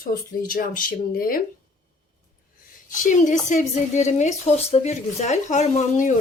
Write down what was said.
Soslayacağım şimdi. Şimdi sebzelerimi sosla bir güzel harmanlıyorum.